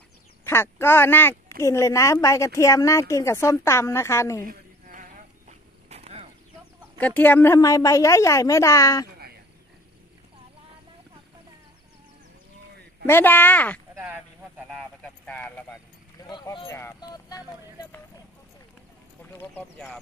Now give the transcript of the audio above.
ผักก็น่ากินเลยนะ ใบกระเทียมน่ากินกับส้มตำนะคะนี่ กระเทียมทำไมใบใหญ่ๆแม่ดา แม่ดา ป้าดามีห้องศาลาประจำการละบัดนึกว่าป้อมยาม ผมนึกว่าป้อมยาม